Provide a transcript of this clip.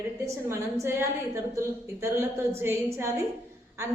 Meditation మనం చేయాలి, ఇతరులతో చేయించాలి.